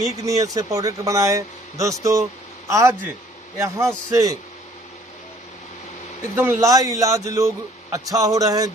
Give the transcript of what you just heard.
नीक नीयत से प्रोडक्ट बनाए। दोस्तों आज यहाँ से एकदम लाइलाज लोग अच्छा हो रहे हैं।